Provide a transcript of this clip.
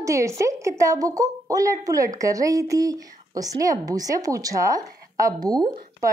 देर से किताबों को उलट पुलट कर रही थी। उसने अब्बू से पूछा, अब्बू।